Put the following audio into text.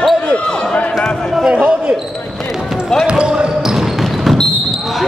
Hold it. Hey, hold it.